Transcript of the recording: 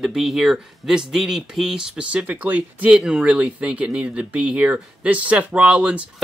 To be here. This DDP specifically, didn't really think it needed to be here. This Seth Rollins,